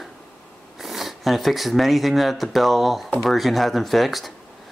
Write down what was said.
And it fixes many things that the Bell version hasn't fixed.